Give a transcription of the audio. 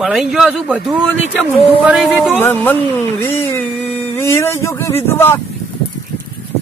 ભણાઈ ગયો છું બધું નીચે ઊંધું કરી દીધું. મન વી રહી ગયો કે વિધવા.